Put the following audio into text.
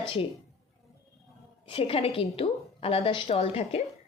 আছে, সেখানে কিন্তু আলাদা স্টল থাকে।